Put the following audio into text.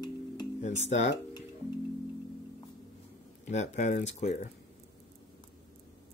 And stop. That pattern's clear.